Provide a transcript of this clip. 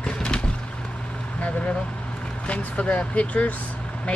Another little things for the pictures.